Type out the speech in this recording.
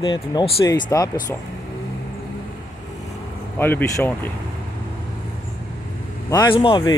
Dentro, não 6, tá, pessoal? Olha o bichão aqui. Mais uma vez.